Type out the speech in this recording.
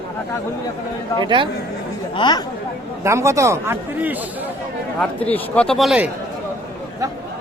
এটা দাম কত? 38। 38। কত বলে?